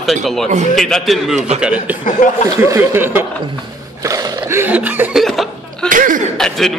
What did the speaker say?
Thank the Lord. Hey, that didn't move. Look at it. That didn't.